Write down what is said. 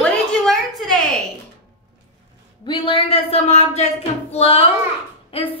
What did you learn today? We learned that some objects can float and